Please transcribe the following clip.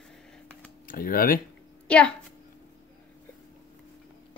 Are you ready? Yeah.